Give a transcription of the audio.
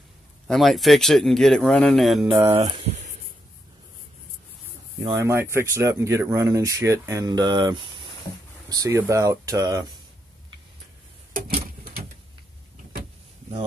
I might fix it and get it running, and you know, I might fix it up and get it running and shit, and see about no,